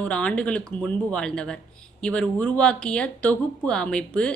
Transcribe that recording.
ஆண்டுகளுக்கு முன்பு வாழ்ந்தவர். இவர் உருவாக்கிய தொகுப்பு அமைப்பு.